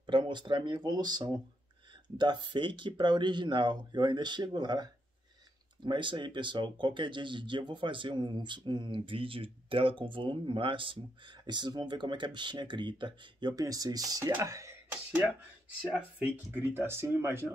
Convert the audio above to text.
Para mostrar minha evolução. Da fake para original. Eu ainda chego lá. Mas é isso aí, pessoal. Qualquer dia de dia eu vou fazer um vídeo dela com volume máximo. Aí vocês vão ver como é que a bichinha grita. E eu pensei, se a fake grita assim, eu imagino.